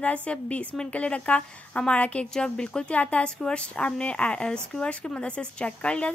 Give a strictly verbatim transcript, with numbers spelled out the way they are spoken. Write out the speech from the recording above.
से बीस मिनट के लिए रखा। हमारा केक जो है बिल्कुल तैयार था। स्क्यूअर्स हमने स्क्यूअर्स की मदद से चेक कर लिया।